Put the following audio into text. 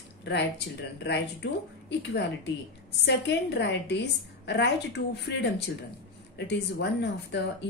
Right, children, right to equality. Second right is right to freedom, children. It is one of the